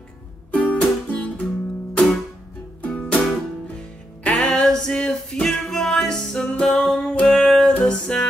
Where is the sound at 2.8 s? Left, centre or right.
Centre.